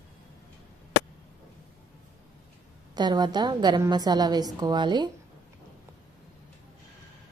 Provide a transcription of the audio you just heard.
తర్వాత గరం మసాలా వేసుకోవాలి.